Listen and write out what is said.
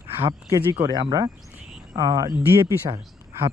Half KG করে আমরা DAP সার half.